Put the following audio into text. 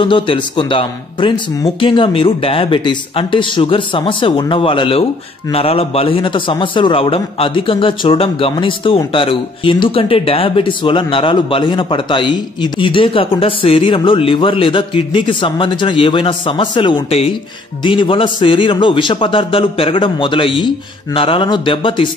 తెలుసుకుందాం. ఫ్రెండ్స్, ముఖ్యంగా మీరు డయాబెటీస్ అంటే షుగర్ సమస్య ఉన్న వాళ్ళలో నరాల బలహీనత సమస్యలు రావడం అధికంగా చూడడం గమనిస్తూ ఉంటారు. ఎందుకంటే డయాబెటీస్ వల్ల నరాలు బలహీన పడతాయి. ఇదే కాకుండా శరీరంలో లివర్ లేదా కిడ్నీకి సంబంధించిన ఏవైనా సమస్యలు ఉంటే దీనివల్ల శరీరంలో విష పదార్థాలు పెరగడం మొదలయ్యి నరాలను దెబ్బతీస్తాయి.